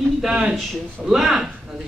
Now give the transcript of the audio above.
Unanimidade. Lá na